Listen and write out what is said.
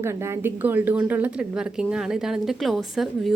കണ്ടോ, antique gold കൊണ്ടുള്ള thread working ആണ്. ഇതാണ് ഇതിന്റെ ക്ലോസർ വ്യൂ.